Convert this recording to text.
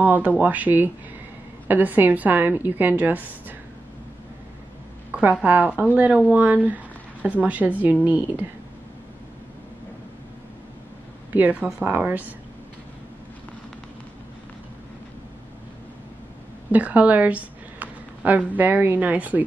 All the washi at the same time. You can just crop out a little one as much as you need. Beautiful flowers. The colors are very nicely